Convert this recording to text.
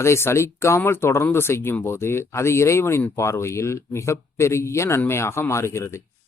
அதை சலிக்காமல் தொடர்ந்து செய்யும் போது அது இறைவனின் பார்வையில் மிகப்பெரிய நன்மையாக மாறுகிறது.